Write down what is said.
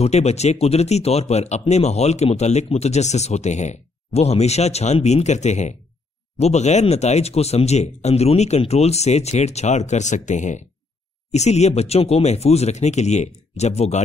छोटे बच्चे कुदरती तौर पर अपने माहौल के मुतल्लिक मुतजस्सिस होते हैं। वो हमेशा छानबीन करते हैं। वो बगैर नताइज को समझे अंदरूनी कंट्रोल से छेड़छाड़ कर सकते हैं। इसीलिए बच्चों को महफूज रखने के लिए जब वो गाड़ी।